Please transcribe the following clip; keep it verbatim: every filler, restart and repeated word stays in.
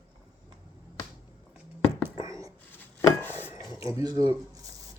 Об'їздили.